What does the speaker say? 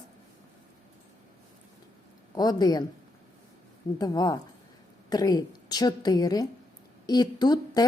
1, 2, 3, 4. І тут те.